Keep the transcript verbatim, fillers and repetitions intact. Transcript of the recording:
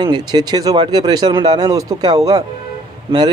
छः छः सौ वाट के प्रेशर में डालें दोस्तों, क्या होगा मेरे।